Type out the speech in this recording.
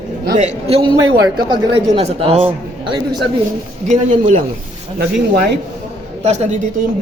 Hindi, yung may work kapag red yung nasa taas. Oo. Ang ibig sabihin, ginanyan mo lang. Naging white, tapos nandito yung